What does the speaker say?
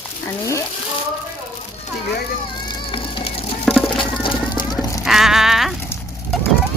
อันนี้ ที่เหลือยัง ค่ะ